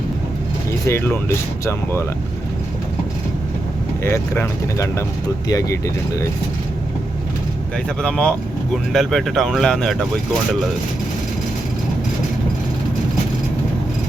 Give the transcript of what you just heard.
ഈ സൈഡിലുണ്ട് ഇഷ്ടം പോലെ. ഏക്കർ കണക്കിന് കണ്ടം വൃത്തിയാക്കി ഇട്ടിട്ടുണ്ട് ഗൈസ്. അപ്പോൾ നമ്മ ഗുണ്ടൽപേട്ട് ടൗണിലാണ് കേട്ടോ പോയിക്കൊണ്ടുള്ളത്.